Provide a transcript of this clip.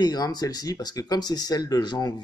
mg celle-ci, parce que comme c'est celle de janvier.